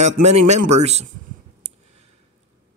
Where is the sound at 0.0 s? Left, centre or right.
Right.